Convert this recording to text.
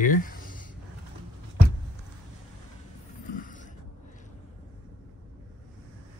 Here.